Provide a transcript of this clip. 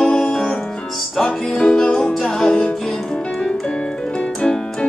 Stuck in Lodi again.